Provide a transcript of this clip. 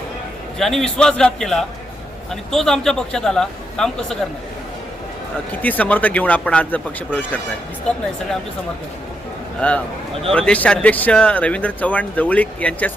ज्यांनी विश्वासघात केला आणि तोच आमच्या पक्षात आला, काम कसं करणार? किती समर्थक घेऊन आपण आज पक्षप्रवेश करताय? दिसतात नाही, सगळे आमचे समर्थक. प्रदेशाध्यक्ष रवींद्र चव्हाण जवळीक यांच्या.